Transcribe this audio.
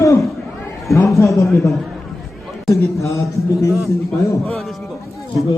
감사하답니다. 저기 다 준비되어 있으니까요. 지금.